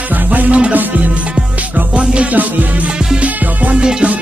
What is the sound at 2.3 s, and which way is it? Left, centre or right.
Music, right.